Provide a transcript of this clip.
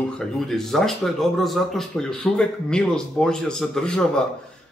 Duha. Ljudi, zašto je dobro? Zato što još uvek milost Božja zadržava.